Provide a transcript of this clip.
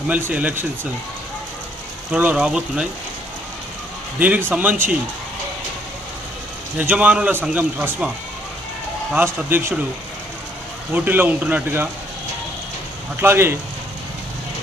MLC elections త్వరలో రాబోతున్నాయి. దీనికి సంబంధించి యజమానుల సంఘం ట్రస్మా రాష్ట్ర అధ్యక్షుడు పోటీలో ఉంటున్నట్టుగా, అట్లాగే.